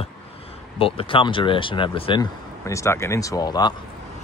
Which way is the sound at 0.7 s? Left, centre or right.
Centre.